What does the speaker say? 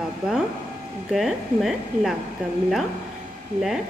बा, ग म ला गमला, ल।